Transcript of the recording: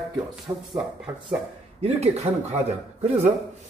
학교, 석사, 박사 이렇게 가는 과정. 그래서